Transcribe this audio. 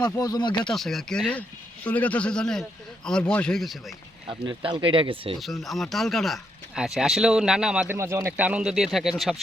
আমার পজমা গেতাছে কে রে চলে গেতেছে জানেন, আমার বয়স হয়ে গেছে ভাই। আপনার তাল কাইটা গেছে। বুঝছেন, আমার তাল কাটা। আচ্ছা, আসলে ও নানা আমাদের মাঝে অনেকটা আনন্দ দিয়ে থাকেন সব।